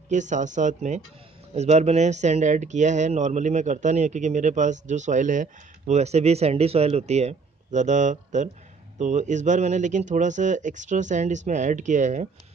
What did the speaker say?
के साथ साथ में इस बार मैंने सैंड ऐड किया है। नॉर्मली मैं करता नहीं हूँ क्योंकि मेरे पास जो सॉइल है वो वैसे भी सैंडी सॉइल होती है ज़्यादातर, तो इस बार मैंने लेकिन थोड़ा सा एक्स्ट्रा सैंड इसमें ऐड किया है।